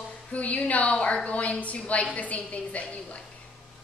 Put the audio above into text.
who you know are going to like the same things that you like.